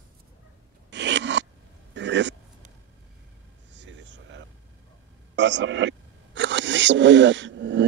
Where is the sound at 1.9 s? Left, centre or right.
Right.